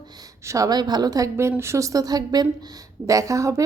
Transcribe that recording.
সবাই ভালো থাকবেন, সুস্থ থাকবেন। দেখা হবে।